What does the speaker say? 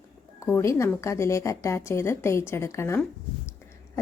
കൂടി നമുക്കതിലേക്ക് അറ്റാച്ച് ചെയ്ത് തേച്ചെടുക്കണം.